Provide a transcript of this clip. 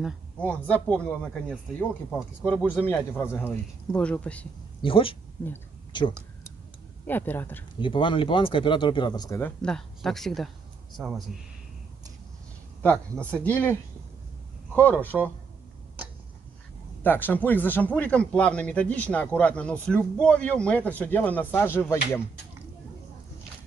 О, запомнила наконец-то, елки-палки. Скоро будешь за меня эти фразы говорить. Боже упаси. Не хочешь? Нет. Че? Я оператор. Липовану Липованская, оператор операторская, да? Да, всё. Так всегда. Согласен. Так, насадили. Хорошо. Так, шампурик за шампуриком, плавно, методично, аккуратно, но с любовью мы это все дело насаживаем.